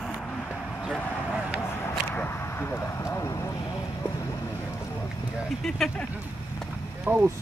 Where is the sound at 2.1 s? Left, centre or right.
Left.